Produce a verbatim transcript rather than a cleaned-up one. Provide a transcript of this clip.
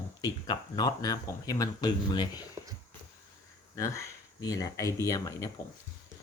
ติดกับน็อตนะผมให้มันตึงเลย นะนี่แหละไอเดียใหม่เนี่ยผม